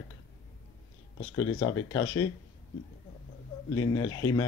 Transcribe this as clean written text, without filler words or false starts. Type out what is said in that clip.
Parce que les avait cachés لأن الحماية.